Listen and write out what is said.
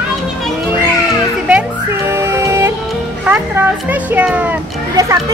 Isi bensin. Petrol station. Sudah Sabtu.